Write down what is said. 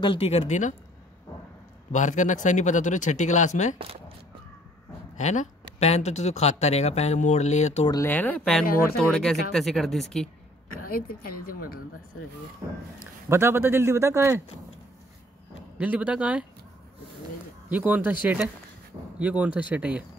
गलती कर दी ना, भारत का नक्शा नहीं पता तुझे छठी क्लास में, है ना? पेन तो तू खाता रहेगा, पेन मोड़ ले तोड़ ले, है ना? पेन मोड़ तोड़ के ऐसी तैसी कर दी इसकी। बता बता जल्दी बता कहाँ है, जल्दी बता कहाँ है। ये कौन सा स्टेट है, ये कौन सा स्टेट है ये?